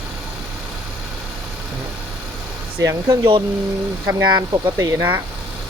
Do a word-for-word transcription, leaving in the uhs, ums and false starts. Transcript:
เสียงเครื่องยนต์ทำงานปกตินะฮะ